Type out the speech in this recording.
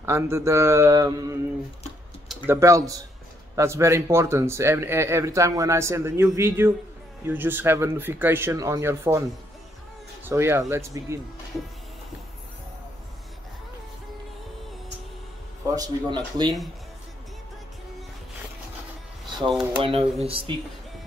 and the bells. That's very important. Every time when I send a new video, you just have a notification on your phone. So yeah, let's begin. First we're gonna clean. So when we stick